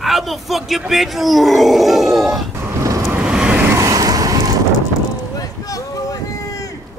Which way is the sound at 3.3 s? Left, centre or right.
Centre.